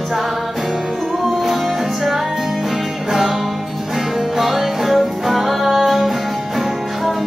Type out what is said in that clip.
จากหัวใจ เรา ลอยข้ามฟ้า